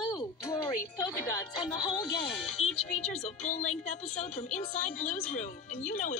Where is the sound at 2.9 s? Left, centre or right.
Left.